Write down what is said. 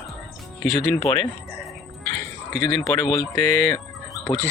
কিছুদিন পরে বলতে 25।